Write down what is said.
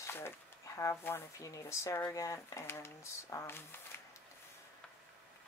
To have one if you need a surrogate, and.